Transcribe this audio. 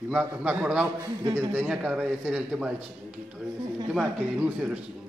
Y me he acordado de que te tenía que agradecer el tema del chiringuito, es decir, el tema que denuncie los chiringuitos.